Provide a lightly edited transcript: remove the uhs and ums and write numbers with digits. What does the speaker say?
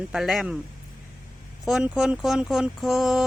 ปลาแรม คนคนคนคนค